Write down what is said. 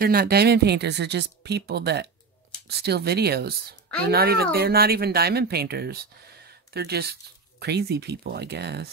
They're not diamond painters. They're just people that steal videos. They're not even diamond painters. They're just crazy people, I guess.